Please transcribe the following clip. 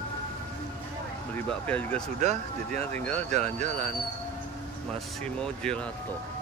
Beli bakpia juga sudah, jadi tinggal jalan-jalan. Massimo Gelato.